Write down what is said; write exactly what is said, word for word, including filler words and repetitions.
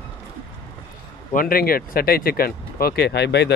One ringgit satay chicken. Okay, I buy that.